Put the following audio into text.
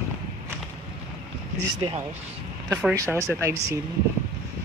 This is the house. The first house that I've seen.